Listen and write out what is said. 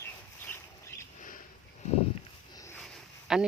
อันนี้